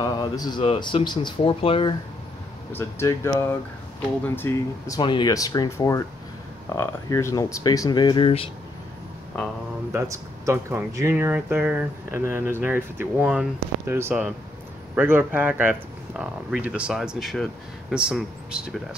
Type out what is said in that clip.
This is a Simpsons 4-player. There's a Dig Dug, Golden Tee. This one you need to get a screen for it. Here's an old Space Invaders. That's Donkey Kong Jr. right there. And then there's an Area 51. There's a regular pack. I have to redo the sides and shit. There's some stupid ass.